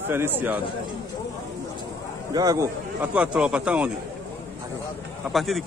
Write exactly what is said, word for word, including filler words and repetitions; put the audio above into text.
Diferenciado. Gago, a tua tropa tá onde? A partir de